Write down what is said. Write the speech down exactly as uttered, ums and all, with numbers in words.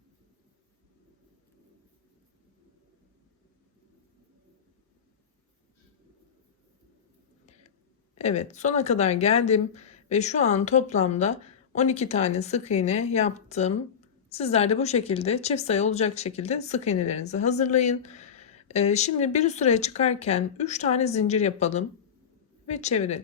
Evet, sona kadar geldim ve şu an toplamda on iki tane sık iğne yaptım. Sizler de bu şekilde çift sayı olacak şekilde sık iğnelerinizi hazırlayın. Ee, şimdi bir üst sıraya çıkarken üç tane zincir yapalım ve çevirelim.